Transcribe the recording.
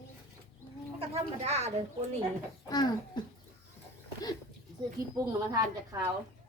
มันก็ธรรมดาเลยคนนี้ ซื้อขี้ปุ้งมาทานจากเขา